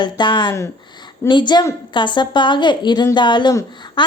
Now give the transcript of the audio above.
தான். நிஜம் கசப்பாக இருந்தாலும்.